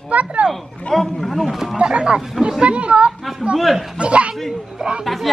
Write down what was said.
Oh, anu, Mas Gembul. Tak.